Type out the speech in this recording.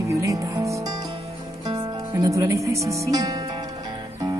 Violetas. La naturaleza es así.